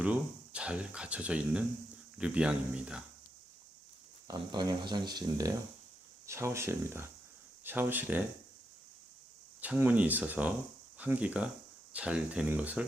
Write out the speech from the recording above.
잘 갖춰져 있는 르비앙입니다. 안방의 화장실인데요. 샤워실입니다. 샤워실에 창문이 있어서 환기가 잘 되는 것을